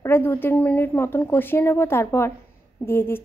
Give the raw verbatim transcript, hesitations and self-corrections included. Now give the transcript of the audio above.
প্রায় দু তিন মিনিট মতন কষিয়ে নেব। তারপর দিয়ে দিচ্ছি।